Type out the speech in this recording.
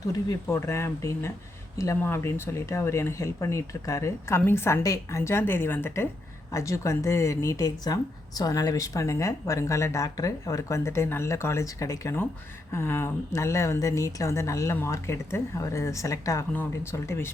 துருவி போடுறேன் அப்படின்னு. இல்லைம்மா அப்படின்னு சொல்லிட்டு அவர் எனக்கு ஹெல்ப் பண்ணிகிட்ருக்காரு. கம்மிங் சண்டே 5ஆம் தேதி வந்துட்டு அஜுக்கு வந்து NEET exam. So அதனால் விஷ் பண்ணுங்கள். வருங்கால டாக்டரு, அவருக்கு வந்துட்டு நல்ல காலேஜ் கிடைக்கணும். நல்ல வந்து நீட்டில் வந்து நல்ல மார்க் எடுத்து அவர் செலக்ட் ஆகணும் அப்படின்னு சொல்லிட்டு விஷ்.